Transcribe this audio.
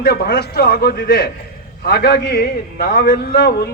ಬಹಳಷ್ಟು ಆಗೋದಿದೆ. ಹಾಗಾಗಿ ನಾವೆಲ್ಲ ಒಂದು.